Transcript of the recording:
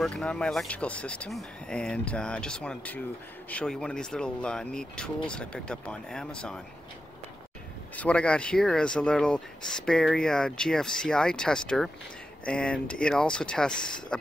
Working on my electrical system, and I just wanted to show you one of these little neat tools that I picked up on Amazon. So what I got here is a little Sperry GFCI tester, and it also tests